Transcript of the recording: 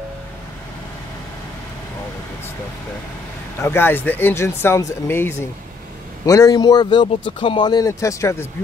All the good stuff there. Now guys, the engine sounds amazing. When are you more available to come on in and test drive this beautiful?